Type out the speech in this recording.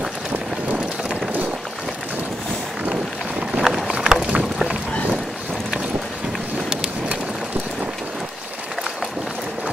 (no speech)